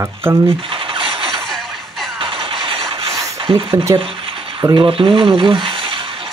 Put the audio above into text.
Belakang nih. Ini pencet reload mulu sama gua.